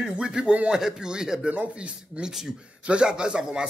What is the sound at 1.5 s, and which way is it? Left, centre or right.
A man's voice, right.